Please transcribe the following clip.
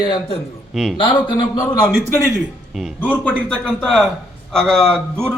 ಅಂತಂದ್ರು. ನಾನು ಕನ್ನಪ್ಪನವರು ನಾವು ನಿಂತ್ಕೊಂಡಿದ್ವಿ. ದೂರು ಕೊಟ್ಟಿರ್ತಕ್ಕಂಥ ಆಗ ದೂರು.